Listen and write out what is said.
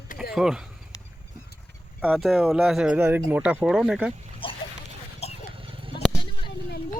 ફોડ. આ તો ઓલા છે, ઓલા એક મોટા ફોડો ને કાંઈ.